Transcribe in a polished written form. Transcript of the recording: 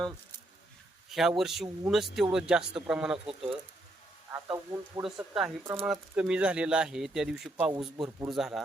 ह्या वर्षी ऊनच तेवढं जास्त प्रमाणात होतं. आता ऊन थोडंसं काही प्रमाणात कमी झालेलं आहे. त्या दिवशी पाऊस भरपूर झाला.